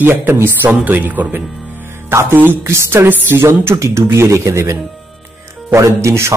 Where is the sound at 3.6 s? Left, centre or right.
Right.